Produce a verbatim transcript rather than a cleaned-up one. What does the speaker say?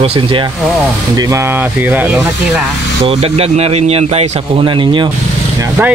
Frozen siya. Oo. Hindi masira, Hindi no? masira. So dagdag na rin yan, tay, sa puhunan ninyo. Ya, tay.